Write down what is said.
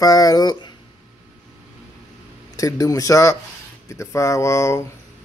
Fired up. Take the do my shop. Get the firewall.